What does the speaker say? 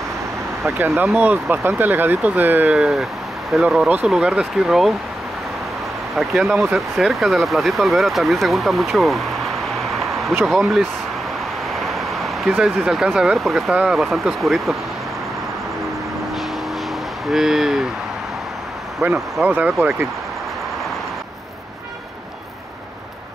Aquí andamos bastante alejaditos de el horroroso lugar de Skid Row. Aquí andamos cerca de la Placita Olvera, también se junta mucho, mucho homeless. Quién sabe si se alcanza a ver porque está bastante oscurito. Y bueno, vamos a ver por aquí.